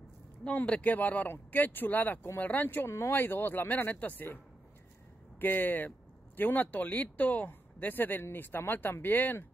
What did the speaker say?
No, hombre, qué bárbaro, qué chulada. Como el rancho no hay dos, la mera neta sí. Que un atolito de ese del nixtamal también.